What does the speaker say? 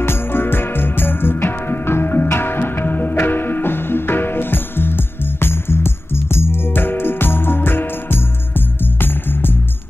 (no speech)